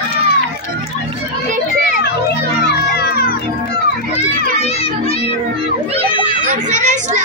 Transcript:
Arkadaşlar.